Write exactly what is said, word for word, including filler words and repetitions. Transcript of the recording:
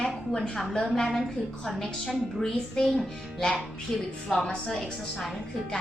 ควรทำเริ่มแรกนั่นคือ connection breathing และ pelvic floor muscle exercise นั่นคือการ